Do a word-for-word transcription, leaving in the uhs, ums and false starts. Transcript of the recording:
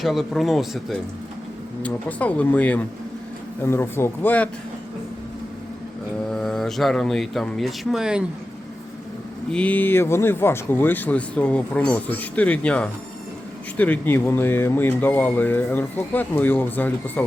Почали проносити. Поставили ми їм Енрофлок Вет, е, жарений там ячмень. І вони важко вийшли з того проносу. Чотири дня. Чотири дні вони, ми їм давали Енрофлок Вет, ми його взагалі поставили.